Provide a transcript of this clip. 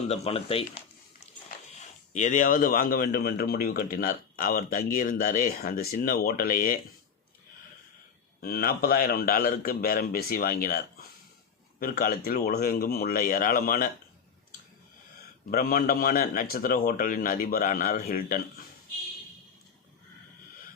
அந்த பணத்தை எதையாவது வாங்க வேண்டும் என்று முடிவு கட்டினார். அவர் தங்கியிருந்தாரே அந்த சின்ன ஓட்டலையே $40,000 பேரம் பேசி வாங்கினார். பிற்காலத்தில் உலகெங்கும் உள்ள ஏராளமான பிரம்மாண்டமான நட்சத்திர ஹோட்டலின் அதிபரானார் ஹில்டன்.